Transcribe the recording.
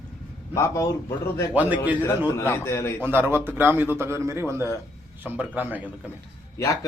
ಪಾಪ ಅವ್ರು ಬಡ್ರದ್. 1 ಕೆಜಿದ 100 ಗ್ರಾಮ್, ಒಂದು 60 ಗ್ರಾಮ್ ಇದು ತೆಗೆದ್ರ ಮೀರಿ ಒಂದು 100 ಗ್ರಾಮ್ ಆಗಿದ್ದು ಕಮ್ಮಿ. ಯಾಕೆ?